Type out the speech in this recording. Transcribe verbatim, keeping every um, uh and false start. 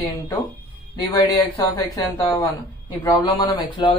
Into d by dx of x ఎంత? One. ఈ problem మనం ఎక్స్ లాగ్.